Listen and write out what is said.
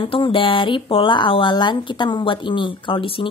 Tergantung dari pola awalan kita membuat ini. Kalau di sini